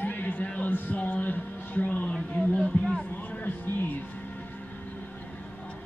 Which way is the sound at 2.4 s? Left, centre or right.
Centre.